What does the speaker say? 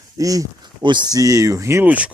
І ось цією гілочкою.